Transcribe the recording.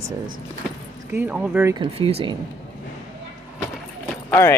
It's getting all very confusing. All right.